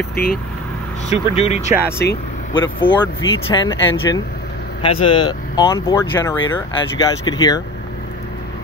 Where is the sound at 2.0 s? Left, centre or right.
Left.